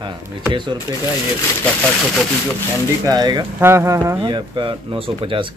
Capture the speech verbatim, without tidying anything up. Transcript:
हाँ, ये छः सौ रुपये का। ये उसका फर्स्ट कॉपी जो फैंडी का आएगा। हाँ हाँ हाँ। ये आपका नौ सौ पचास।